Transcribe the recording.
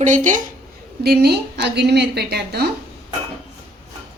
ఇప్పుడైతే దీన్ని ఆ గిన్నె మీద పెట్టేద్దాం.